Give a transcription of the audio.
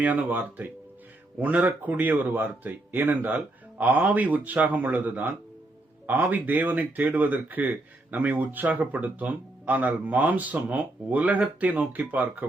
வார்த்தை, உணரக்கூடிய ஒரு வார்த்தை. ஏனென்றால் ஆவி உற்சாகம் உள்ளதுதான். ஆவி தேவனை தேடுவதற்கு நம்மை உற்சாகப்படுத்தும். ஆனால் மாம்சமோ உலகத்தை நோக்கி பார்க்க.